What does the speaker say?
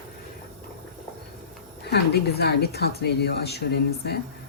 Hem de güzel bir tat veriyor aşuremize.